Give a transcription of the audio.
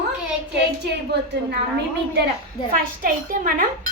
Cake చేయబోతున్నాం మేమిద్దరం. First అయితే మనం.